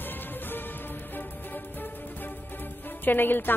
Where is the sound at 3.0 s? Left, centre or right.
Left.